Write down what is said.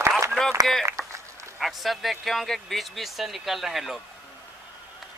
आप लोग अक्सर देखे होंगे बीच बीच से निकल रहे हैं लोग।